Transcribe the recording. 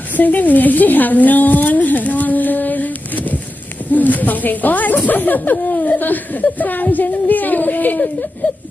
ฉันก็เหนื่อยที่อยากนอน นอนเลยนะ ฟังเพลง โอ๊ย คางฉันเบี้ยวเลย